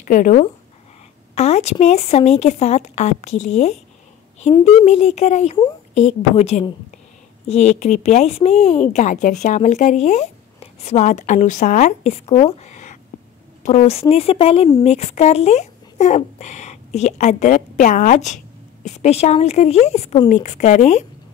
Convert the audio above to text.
करो। आज मैं समय के साथ आपके लिए हिंदी में लेकर आई हूँ एक भोजन। ये कृपया इसमें गाजर शामिल करिए, स्वाद अनुसार। इसको परोसने से पहले मिक्स कर लें। ये अदरक प्याज इस पे शामिल करिए, इसको मिक्स करें।